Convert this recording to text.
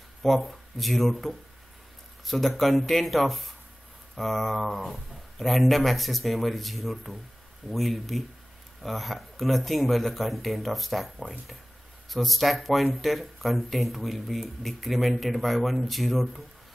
Pop 02. So the content of random access memory 02 will be nothing but the content of stack pointer. So stack pointer content will be decremented by 1, 0 2.